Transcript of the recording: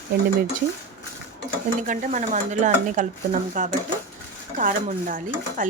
ఎండుమిర్చి, ఎందుకంటే మనం అందులో అన్నీ కలుపుతున్నాం కాబట్టి కారం ఉండాలి.